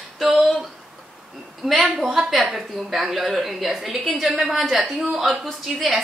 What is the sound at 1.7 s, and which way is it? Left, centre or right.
A woman's voice, centre.